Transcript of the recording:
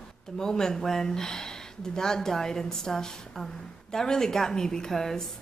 The moment when the dad died and stuff, that really got me because